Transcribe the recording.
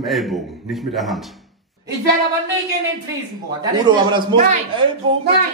Ellbogen, nicht mit der Hand. Ich werde aber nicht in den Fliesen bohren. Udo, aber das muss mit Ellbogen. Nein.